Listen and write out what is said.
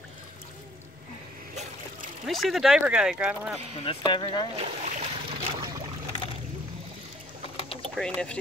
Let me see the diver guy. Grab him up. And this diver guy? That's pretty nifty.